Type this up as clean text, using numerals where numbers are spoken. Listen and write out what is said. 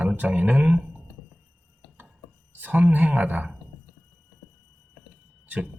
단어장에는 선행하다, 즉.